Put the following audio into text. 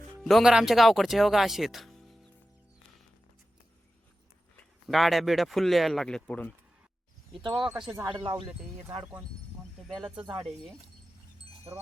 डोंगर आमच्या गावाकडचे हे बघा असे आहेत. गाड्या बिड्या फुल यायला लागलेत पुढून. इथं बघा कसे झाड लावले ते. हे झाड कोणतं बेलाचं झाड आहे हे. तर.